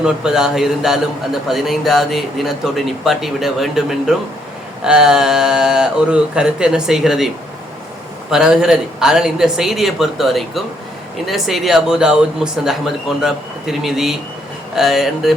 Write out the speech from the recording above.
நோட்பதாக இருந்தாலும் அந்த 15வது தினத்தோடு நிப்பாட்டி விட வேண்டும் என்றும் ஒரு கருத்து என்ன செய்கிறது, பரவுகிறது. ஆனால் இந்த செய்தியை பொறுத்த வரைக்கும் இந்த செய்தி அபூ தாவூத், முஸ்னத் அஹ்மது போன்ற திர்மிதி என்று